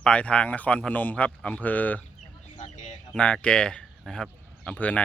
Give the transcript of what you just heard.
ปลายทางนครพนมครับอำเภอ นาแกนะครับอำเภอนา